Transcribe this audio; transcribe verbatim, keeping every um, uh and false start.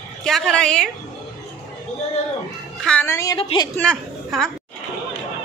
क्या करा ये? खाना नहीं है तो फेंकना. हाँ.